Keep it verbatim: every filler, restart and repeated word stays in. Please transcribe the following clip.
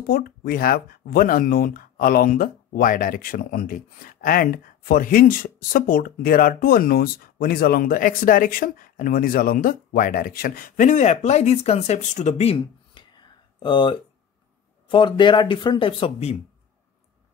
Support, we have one unknown along the y direction only, and for hinge support there are two unknowns, one is along the x direction and one is along the y direction. When we apply these concepts to the beam, uh, for there are different types of beam.